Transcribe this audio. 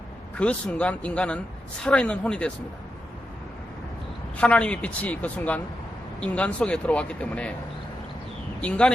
그 순간 인간은 살아있는 혼이 됐습니다. 하나님의 빛이 그 순간 인간 속에 들어왔기 때문에 인간의